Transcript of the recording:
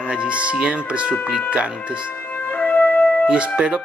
Allí siempre suplicantes. Y espero.